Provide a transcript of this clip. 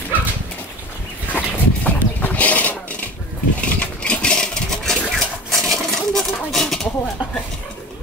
This one doesn't like the bowl at all.